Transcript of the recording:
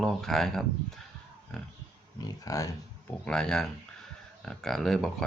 โลขายครับ มีขายปลูกหลายอย่าง ก็เลยบ่ค่อย